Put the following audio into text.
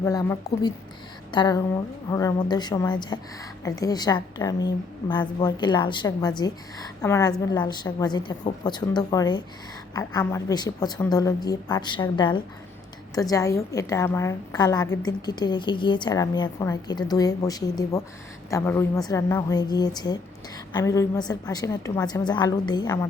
আমার খুবই তাড়াহুড়োর মধ্যে সময় যায়। আর এদিকে শাকটা আমি ভাজবো আর কি, লাল শাক ভাজি। আমার হাজব্যান্ড লাল শাক ভাজিটা খুব পছন্দ করে, আর আমার বেশি পছন্দ হলো গিয়ে পাট শাক ডাল। তো যাই হোক, এটা আমার কাল আগের দিন কেটে রেখে গিয়েছে, আর আমি এখন আর কি এটা ধুয়ে বসিয়ে দেবো। তা আমার রুই মাছ রান্না হয়ে গিয়েছে। আমি রুই মাছের পাশে না একটু মাঝে মাঝে আলু দিই আমার।